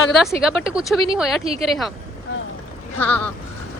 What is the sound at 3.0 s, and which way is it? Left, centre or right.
Speech, centre.